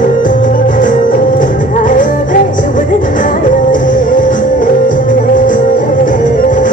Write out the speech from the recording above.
आयो रे शुभ दिन आयो रे।